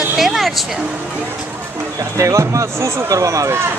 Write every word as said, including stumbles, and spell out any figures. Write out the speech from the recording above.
તહેવાર છે. તહેવારમાં શું શું કરવામાં આવે છે?